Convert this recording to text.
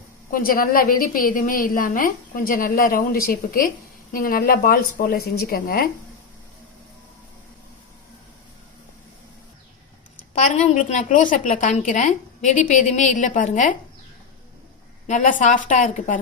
கொஞ்சம் நல்லா வெடிப்பு எதுவுமே இல்லாமல் கொஞ்சம் நல்லா ரவுண்டு ஷேப்புக்கு நீங்கள் நல்லா பால்ஸ் போல் செஞ்சுக்கோங்க. பாருங்கள், உங்களுக்கு நான் க்ளோஸ் அப்பில் காமிக்கிறேன். வெடிப்பு எதுவுமே இல்லை பாருங்கள், நல்லா சாஃப்டாக இருக்குது பாருங்கள்.